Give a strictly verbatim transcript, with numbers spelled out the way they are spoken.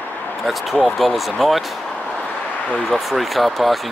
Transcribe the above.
That's twelve dollars a night. Well, you've got free car parking.